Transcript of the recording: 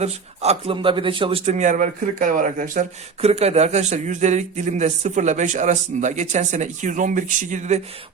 Aklımda bir de çalıştığım yer var. Kırıkkale var arkadaşlar. Kırıkkale'de arkadaşlar yüzdelik dilimde 0 ile 5 arasında geçen sene 211 kişi girdi.